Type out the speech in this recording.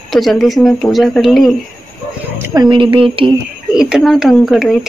तो जल्दी से मैं पूजा कर ली और मेरी बेटी इतना तंग कर रही थी।